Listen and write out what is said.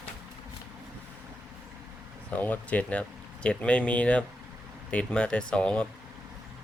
2กับ7นะครับ7ไม่มีนะครับ ติดมาแต่2ครับ